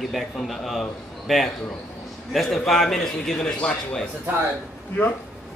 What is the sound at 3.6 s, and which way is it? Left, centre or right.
Speech, centre.